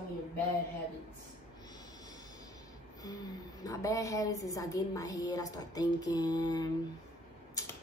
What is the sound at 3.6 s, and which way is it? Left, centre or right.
A woman's voice, centre.